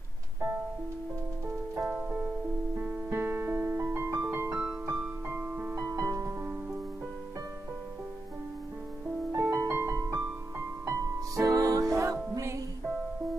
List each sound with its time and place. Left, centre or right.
1.9 s music: centre
4.6 s piano: centre
5.3 s music: right
5.8 s music: right
9.3 s music: right
10.9 s music: right